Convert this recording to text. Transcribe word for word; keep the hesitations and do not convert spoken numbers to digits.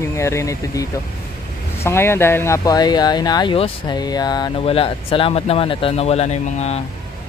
Yung area nito dito. Sa ngayon, dahil nga po ay uh, inaayos, ay uh, nawala, at salamat naman at uh, nawala na yung mga